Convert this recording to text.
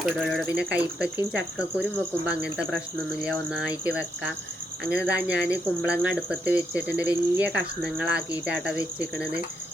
ഇടുള്ളൂ. പിന്നെ കൈപ്പയ്ക്കും ചക്കക്കുരും വെക്കുമ്പോൾ അങ്ങനത്തെ പ്രശ്നമൊന്നുമില്ല, ഒന്നായിട്ട് വെക്കാം. അങ്ങനെ ഇതാ ഞാൻ കുമ്പളങ്ങ അടുപ്പത്ത് വെച്ചിട്ടുണ്ട്. വലിയ കഷ്ണങ്ങളാക്കിയിട്ടാട്ടോ വെച്ചിരിക്കണത്.